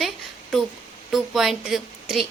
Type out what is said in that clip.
2.3.